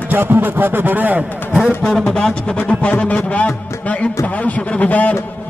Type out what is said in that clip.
جاپھی دے کھاتے جڑیا۔ فیر کھیڈ میدان چ کبڈی پائے گا نوجوان۔ میں انتہائی شکر گزار۔